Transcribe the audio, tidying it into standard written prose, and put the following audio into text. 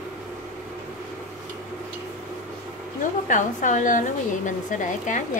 Nước bắt đầu sôi lên đó quý vị, mình sẽ để cá vào.